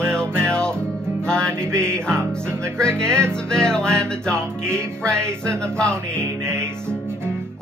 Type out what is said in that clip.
Little mill. Honeybee hums and the crickets a fiddle and the donkey prays and the pony neighs.